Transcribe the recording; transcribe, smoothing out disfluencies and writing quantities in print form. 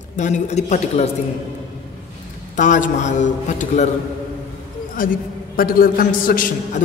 దాని అది particular thing. Taj Mahal particular, అది పర్టికులర్ కన్స్ట్రక్షన్, అది.